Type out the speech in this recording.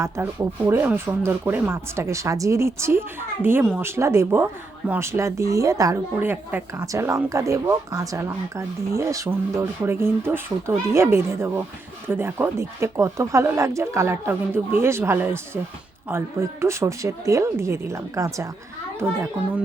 পাতার ওপরে আমি সুন্দর করে মাছটাকে সাজিয়ে দিচ্ছি। দিয়ে মশলা দেব। মশলা দিয়ে তার উপরে একটা কাঁচা লঙ্কা দেব। কাঁচা লঙ্কা দিয়ে সুন্দর করে কিন্তু সুতো দিয়ে বেঁধে দেবো। তো দেখো দেখতে কত ভালো লাগছে, আর কালারটাও কিন্তু বেশ ভালো এসছে। অল্প একটু সর্ষের তেল দিয়ে দিলাম কাঁচা। তো দেখো নুন।